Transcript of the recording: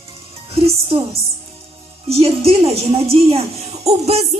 Христос, єдина є надія у без.